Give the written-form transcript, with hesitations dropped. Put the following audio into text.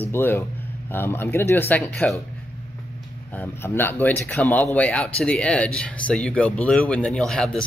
Blue. I'm going to do a second coat. I'm not going to come all the way out to the edge, so you go blue and then you'll have this